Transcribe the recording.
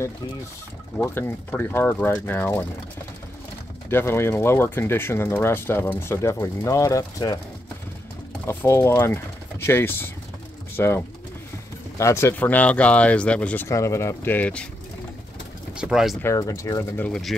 He's working pretty hard right now and definitely in lower condition than the rest of them, so definitely not up to a full-on chase. So that's it for now, guys. That was just kind of an update. Surprised the peregrines here in the middle of June.